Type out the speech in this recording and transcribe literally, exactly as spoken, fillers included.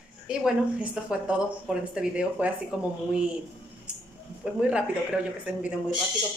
Y bueno, esto fue todo por este video. Fue así como muy, pues muy rápido, creo yo que este es un video muy rápido.